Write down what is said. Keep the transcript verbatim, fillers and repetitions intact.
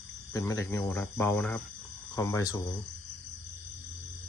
เป็นแม่เหล็กนีโอนะครับ เบานะครับ ความไวสูง